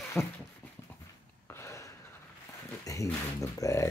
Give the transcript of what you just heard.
He's in the bag.